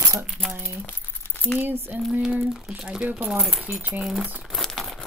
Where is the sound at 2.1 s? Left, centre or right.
Centre.